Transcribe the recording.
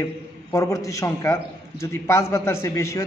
পরবর্তী সংখ্যা যদি 5 বা তার চেয়ে বেশি হয়।